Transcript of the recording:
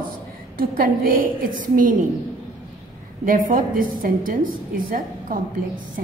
To convey its meaning. Therefore, this sentence is a complex sentence.